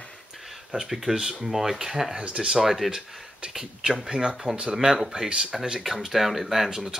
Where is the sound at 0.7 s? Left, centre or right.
Centre.